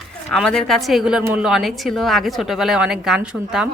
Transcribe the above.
আমাদের কাছে এগুলোর মূল্য অনেক ছিল। আগে ছোটবেলায় অনেক গান শুনতাম।